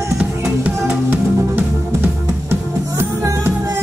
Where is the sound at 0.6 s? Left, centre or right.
Right.